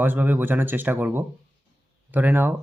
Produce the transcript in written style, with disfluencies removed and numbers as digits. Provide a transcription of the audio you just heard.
সহজভাবে বোঝানোর চেষ্টা করব। ধরে নাও।